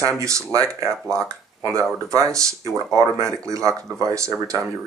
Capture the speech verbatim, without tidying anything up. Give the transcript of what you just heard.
Time you select AppLock on our device, it would automatically lock the device every time you